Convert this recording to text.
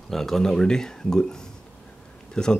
Gone up already. Good. Just now.